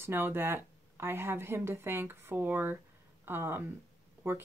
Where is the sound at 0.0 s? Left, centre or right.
Right.